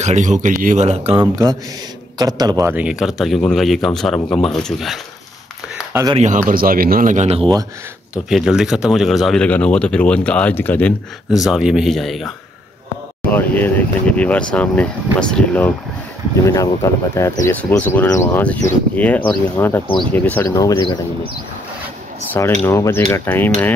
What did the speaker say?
खड़े होकर ये वाला काम का करतल पा देंगे, करतल, क्योंकि उनका ये काम सारा मुकम्मल हो चुका है। अगर यहाँ पर ज़ाविया ना लगाना हुआ तो फिर जल्दी ख़त्म हो जाएगा, अगर ज़ाविया लगाना हुआ तो फिर वो इनका आज का दिन ज़ाविये में ही जाएगा। और ये देखें जी वीवर सामने मसरी लोग, जो मैंने आपको कल बताया था, ये सुबह सुबह उन्होंने वहाँ से शुरू की है और यहाँ तक पहुँच गए। अभी 9:30 बजे का टाइम है, 9:30 बजे का टाइम है।